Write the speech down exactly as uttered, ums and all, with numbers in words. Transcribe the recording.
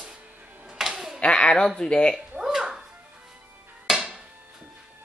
I, I don't do that.